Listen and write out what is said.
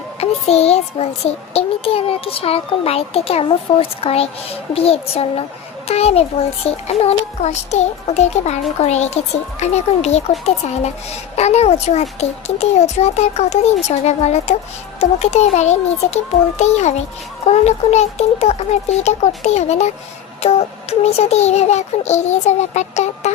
আমি সিরিয়াস বলছি। এমনিতেই আমাকে সারাক্ষণ বাড়ির থেকে আম্মু ফোর্স করে বিয়ের জন্য, তাই আমি বলছি। আমি অনেক কষ্টে ওদেরকে বারণ করে রেখেছি, আমি এখন বিয়ে করতে চাই না, নানা অজুহাত দিই। কিন্তু এই অজুহাত আর কতদিন চলবে বলো তো? তোমাকে তো এবারে নিজেকে বলতেই হবে, কোনো না কোনো একদিন তো আমার বিয়েটা করতেই হবে না? তো তুমি যদি এইভাবে এখন এড়িয়ে যাও ব্যাপারটা,